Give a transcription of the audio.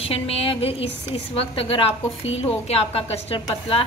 में अगर इस वक्त अगर आपको फील हो कि आपका कस्टर्ड पतला।